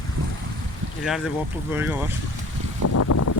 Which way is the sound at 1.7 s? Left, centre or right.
Centre.